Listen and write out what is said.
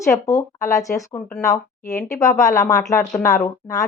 చెప్పు అలా చేసుకుంటున్నావు? ఏంటి బాబా అలా మాట్లాడుతున్నారు? నా